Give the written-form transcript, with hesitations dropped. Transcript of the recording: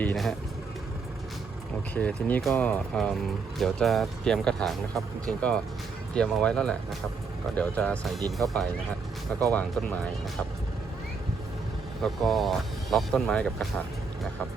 นะฮะ โอเค ทีนี้ก็เดี๋ยวจะเตรียมกระถางนะครับ จริงๆก็เตรียมเอาไว้แล้วแหละนะครับ ก็เดี๋ยวจะใส่ดินเข้าไปนะฮะ แล้วก็วางต้นไม้นะครับ แล้วก็ล็อกต้นไม้กับกระถางนะครับ